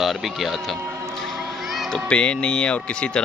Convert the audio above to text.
भी गया था, तो पेन नहीं है और किसी तरह।